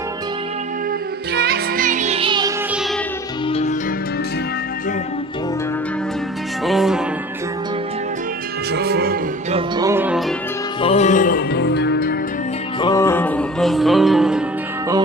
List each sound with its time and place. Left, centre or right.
1.3 s music: right; by 2.5 s centre
3.4 s music: left
6.6 s music: centre
8.7 s music: right
9.5 s music: centre
10.8 s music: left
12.8 s music: centre